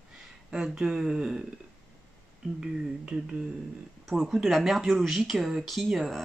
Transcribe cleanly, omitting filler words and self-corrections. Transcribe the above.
Pour le coup de la mère biologique qui